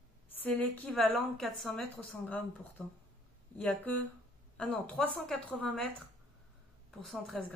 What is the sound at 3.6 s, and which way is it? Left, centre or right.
A woman's voice, centre.